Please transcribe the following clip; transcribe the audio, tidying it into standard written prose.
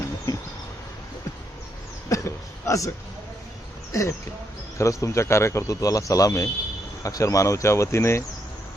असं. ओके, खरंच तुमच्या कार्यकर्तृत्वाला सलाम आहे. अक्षर मानवच्या वतीने.